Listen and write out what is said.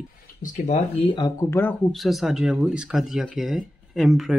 उसके बाद ये आपको बड़ा खूबसूरत सा जो है वो इसका दिया गया है।